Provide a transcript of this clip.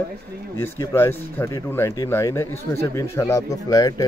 जिसकी प्राइस 3299 है। इसमें से भी इंशाल्लाह आपको फ्लैट।